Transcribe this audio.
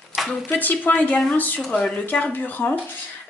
Donc petit point également sur le carburant.